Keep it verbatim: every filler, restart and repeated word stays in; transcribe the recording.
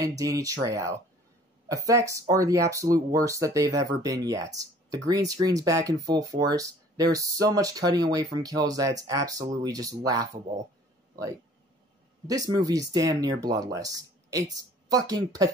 And Danny Trejo. Effects are the absolute worst that they've ever been yet. The green screen's back in full force. There's so much cutting away from kills that's absolutely just laughable. Like, this movie's damn near bloodless. It's fucking pathetic.